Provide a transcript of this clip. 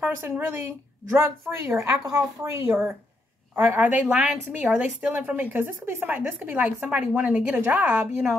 Person really drug free or alcohol free, or are they lying to me? Are they stealing from me? Because this could be somebody, this could be like somebody wanting to get a job, you know.